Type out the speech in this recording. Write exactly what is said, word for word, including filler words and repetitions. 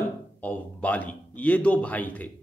और बाली, ये दो भाई थे।